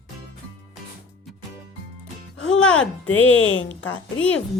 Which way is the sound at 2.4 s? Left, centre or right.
Centre.